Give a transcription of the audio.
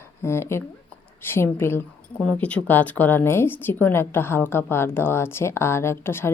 এক সিম্পল, কোনো কিছু কাজ করা নেই, চিকন একটা হালকা পাড় দেওয়া আছে। আর একটা শাড়ি।